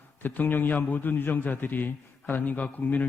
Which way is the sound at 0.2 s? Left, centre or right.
Left.